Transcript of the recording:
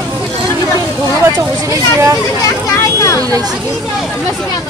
ꯁꯤꯒꯤ ꯄꯦꯟ ꯊꯣꯡꯅꯕ ꯑꯆꯧꯕꯁꯤ ꯂꯩꯁꯤꯔꯥ? ꯀꯩ ꯂꯩꯁꯤꯒꯦ?